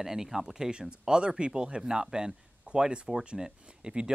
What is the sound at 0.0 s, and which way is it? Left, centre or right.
Speech, centre.